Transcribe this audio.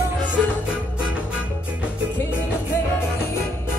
The king of pain.